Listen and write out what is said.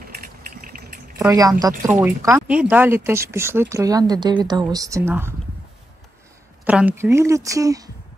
Троянда Тройка. І далі теж пішли троянди Девіда Остіна. Tranquility.